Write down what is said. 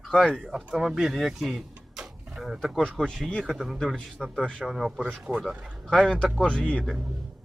Хай автомобіль, який також хоче їхати, не дивлячись на те, що у нього перешкода, хай він також їде.